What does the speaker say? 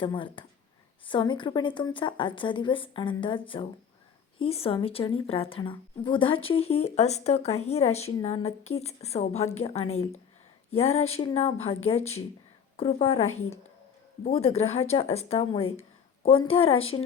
समर्थ. स्वामी कृपेने तुमचा आजचा दिवस आनंदात जावो ही स्वामीचरणी प्रार्थना. बुधाची ही अस्त काही राशींना नक्कीच सौभाग्य आणेल. या राशींना भाग्याची कृपा राहील. बुध ग्रहाच्या अस्तामुळे कोणत्या राशींना?